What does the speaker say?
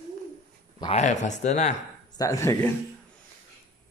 Bye, faster lah. Start again.